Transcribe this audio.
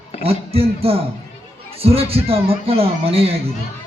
ಅತ್ಯಂತ ಸುರಕ್ಷಿತ ಮಕ್ಕಳ ಮನೆಯಾಗಿದೆ.